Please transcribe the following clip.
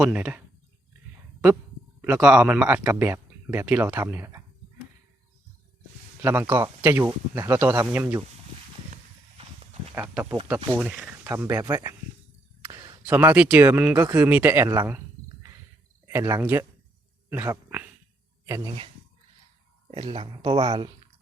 นหน่อยนะ ปุ๊บแล้วก็เอามันมาอัดกับแบบที่เราทำเนี่ย แล้วมันก็จะอยู่นะเราโตทำเงี้ยมันอยู่ ตะปุกตะปูนี่ทำแบบไว้ ส่วนมากที่เจอมันก็คือมีแต่แอนหลัง แอนหลังเยอะ นะครับ แอนยังไง แอนหลังเพราะว่า